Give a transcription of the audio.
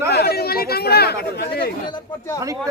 মালিক আমরা। খানিকটা।